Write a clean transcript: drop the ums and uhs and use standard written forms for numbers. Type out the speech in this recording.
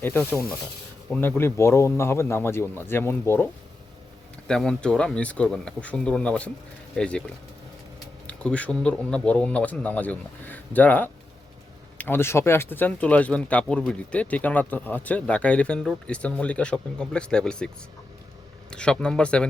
এটা হচ্ছে ওড়নাটা। ওড়নাগুলি বড় ওড়না হবে, নামাজি ওড়না, যেমন বড় তেমন চওড়া, মিস করবেন না। খুব সুন্দর ওড়না পাচ্ছেন। এই যেগুলো খুবই সুন্দর ওড়না, বড় ওড়না পাচ্ছেন, নামাজি ওড়না। যারা আমাদের শপে আসতে চান চলে আসবেন কাপড় বিডিতে। ঠিকানা হচ্ছে Dhaka Elephant Road, Eastern Mallika shopping complex, level 6, shop number 7।